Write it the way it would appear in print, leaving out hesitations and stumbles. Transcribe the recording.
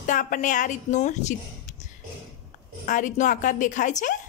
તો આપણને આ રીતનો આકાર દેખાય છે.